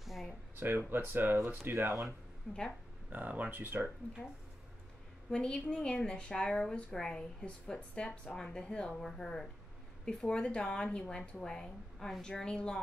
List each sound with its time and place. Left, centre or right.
0.0 s a sound: centre
0.6 s speech: right
3.1 s speech: right
5.3 s a woman's voice: centre